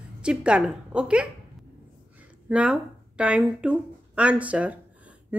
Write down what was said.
चिपकाना। Okay, now time to answer.